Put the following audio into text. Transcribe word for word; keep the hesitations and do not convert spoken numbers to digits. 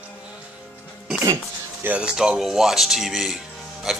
Yeah, this dog will watch T V. I've